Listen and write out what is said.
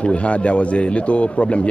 We had, there was a little problem.